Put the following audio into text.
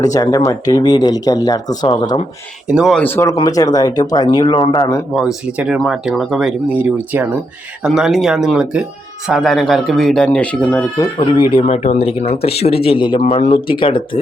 ചാനലിന്റെ മറ്റൊരു വീഡിയോയിലേക്ക് എല്ലാവർക്കും സ്വാഗതം. ഇന്ന് വോയിസ് കൊടുക്കുമ്പോൾ ചെറുതായിട്ട് പനിയുള്ളതുകൊണ്ടാണ് വോയിസിൽ ചെറിയ മാറ്റങ്ങളൊക്കെ വരും, നീരൂർച്ചയാണ്. എന്നാലും ഞാൻ നിങ്ങൾക്ക് സാധാരണക്കാർക്ക് വീട് അന്വേഷിക്കുന്നവർക്ക് ഒരു വീഡിയോയുമായിട്ട് വന്നിരിക്കുന്നത് തൃശ്ശൂർ ജില്ലയിലെ മണ്ണുത്തിക്കടുത്ത്.